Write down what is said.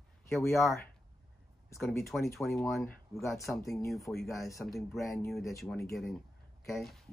Here we are. It's going to be 2021. We got something new for you guys, something brand new that you want to get in, okay?